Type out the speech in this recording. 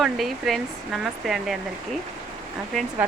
అండి ఫ్రెండ్స్, నమస్తే అండి అందరికీ. ఫ్రెండ్స్.